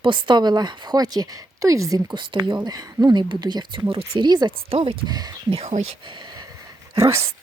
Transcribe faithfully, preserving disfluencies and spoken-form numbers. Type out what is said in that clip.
Поставила в хаті, то й взимку стояли. Ну, не буду я в цьому році різати, ставить, нехай росте.